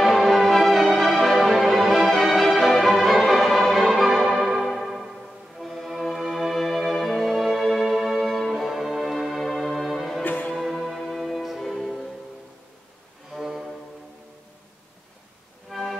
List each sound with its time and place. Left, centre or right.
0.0 s music: centre
4.3 s music: centre
4.6 s music: centre
10.2 s music: left
10.5 s music: centre
13.3 s music: centre
15.7 s music: centre